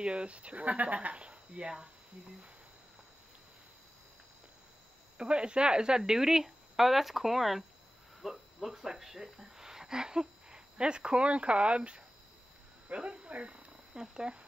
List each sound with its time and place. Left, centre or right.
0.0 s speech: right
5.1 s speech: right
13.4 s purr: right
14.1 s speech: centre